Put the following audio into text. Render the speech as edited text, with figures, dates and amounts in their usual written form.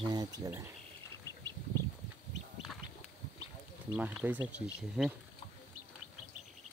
Gente, galera. Tem mais dois aqui, quer ver?